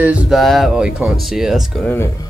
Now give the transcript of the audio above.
Is there? Oh, you can't see it. That's good, isn't it?